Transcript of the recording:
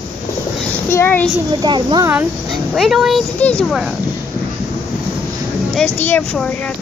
You already seen with Dad and Mom. We're going to Disney World. There's the airport.